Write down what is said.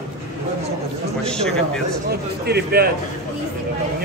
Вообще капец. 4-5.